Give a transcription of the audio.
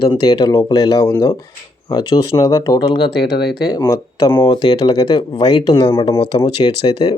Theatre లోపల ఎలా ఉందో చూస్తున్నారు కదా. టోటల్గా థియేటర్ అయితే మొత్తము థియేటర్లకు అయితే వైట్ ఉందన్నమాట. మొత్తము చైర్స్ అయితే.